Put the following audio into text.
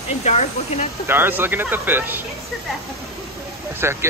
And Dar's looking at the fish. Dar's looking at the fish.